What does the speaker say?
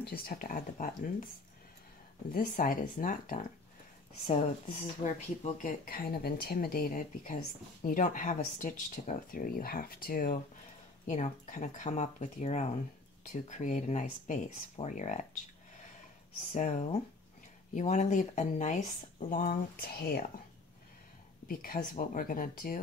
Just have to add the buttons. This side is not done. So this is where people get kind of intimidated because you don't have a stitch to go through. You have to, you know, kind of come up with your own to create a nice base for your edge. So you want to leave a nice long tail because what we're going to do